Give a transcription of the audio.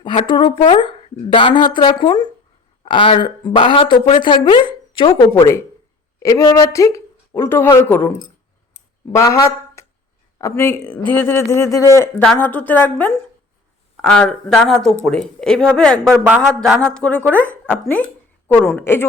হাঁটুর উপর ডান হাত রাখুন আর বাঁ হাত ওপরে থাকবে, চোখ ওপরে। এভাবে এবার ঠিক উল্টোভাবে করুন। বাঁ হাত আপনি ধীরে ধীরে ধীরে ধীরে ডান হাঁটুতে রাখবেন আর ডান হাত ওপরে। এইভাবে একবার বাঁ হাত ডান হাত করে করে আপনি করুন। এই।